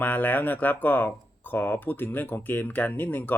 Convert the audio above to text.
มาแล้วนะครับก็ขอพูดถึงเรื่องของเกมกันนิดนึงก่อน